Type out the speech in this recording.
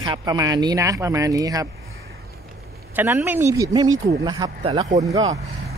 ครับ ประมาณนี้นะ ประมาณนี้ครับ ฉะนั้นไม่มีผิดไม่มีถูกนะครับ แต่ละคนก็